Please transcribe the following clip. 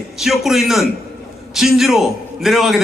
지역구로 있는 진주로 내려가게.